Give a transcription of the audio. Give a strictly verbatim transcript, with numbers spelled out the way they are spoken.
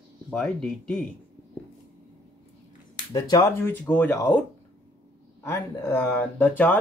by dt. The charge which goes out and uh, the charge.